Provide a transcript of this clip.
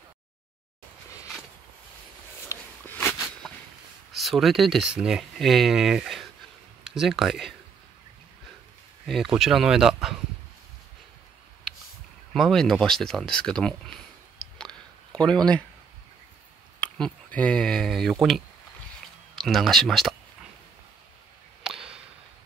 それでですね、前回、こちらの枝、真上に伸ばしてたんですけども、これをね、横に流しました。